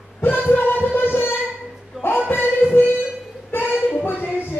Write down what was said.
Bí ó ti wá láti kó ṣe, ó bẹ́ẹ̀ ní sí bẹ́ẹ̀ ni bó ṣe ń ṣe.